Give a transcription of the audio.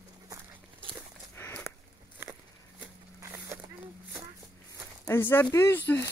Elles abusent